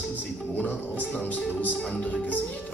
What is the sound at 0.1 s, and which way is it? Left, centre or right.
Music, left.